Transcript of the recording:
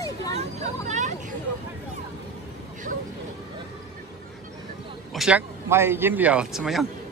我想买饮料，怎么样？